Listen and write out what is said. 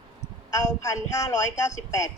เอา1,598